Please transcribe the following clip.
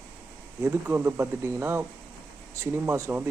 எதுக்கு வந்து பார்த்துட்டிங்கன்னா சினிமாஸில் வந்து.